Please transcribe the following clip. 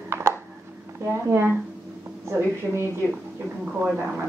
Yeah? Yeah. So if you need, you can call them.